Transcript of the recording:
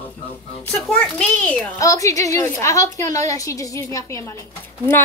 Support me. I hope she just used. I hope you don't know that she just used me up for your money. No.